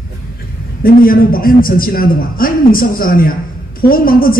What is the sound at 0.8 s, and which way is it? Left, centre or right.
A man's voice, left.